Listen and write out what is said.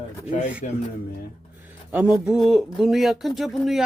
Çay demlemeye. Ama bunu yakınca bunu.